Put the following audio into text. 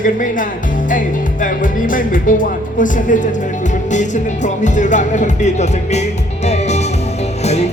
กันไม่นาน เอ้ยแต่วันนี้ไม่เหมือนเมื่อวานเพราะฉันได้เจอเธอคนนี้ ฉันนั้นพร้อมที่จะรักและภักดีต่อจากนี้ เอ้ย หากยัง